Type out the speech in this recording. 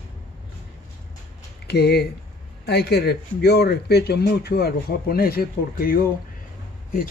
Que yo respeto mucho a los japoneses porque yo he